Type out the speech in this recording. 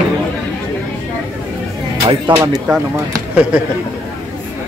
Ahí está la mitad nomás.